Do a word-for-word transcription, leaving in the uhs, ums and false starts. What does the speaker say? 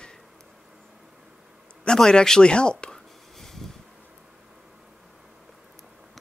That might actually help.